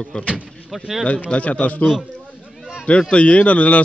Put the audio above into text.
دا چا تاسو ټیټ ته یې نه.